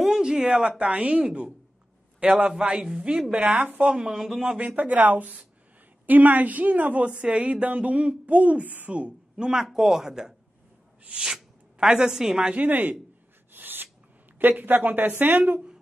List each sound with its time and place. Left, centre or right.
0.0 s a woman's voice: centre; by 3.9 s right
3.9 s speech: centre
4.6 s a woman's voice: right
8.9 s speech: right
12.5 s speech: right
13.5 s a sound: right
14.6 s speech: right